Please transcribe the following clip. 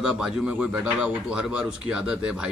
था, बाजू में कोई बैठा था, वो तो हर बार उसकी आदत है भाई।